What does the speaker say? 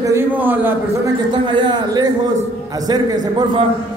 Pedimos a las personas que están allá lejos, acérquense porfa.